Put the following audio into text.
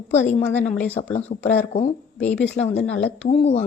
உப்பு அதிகமாக தான் நம்மளே சாப்பிட்லாம், சூப்பராக இருக்கும். பேபிஸ்லாம் வந்து நல்லா தூங்குவாங்க.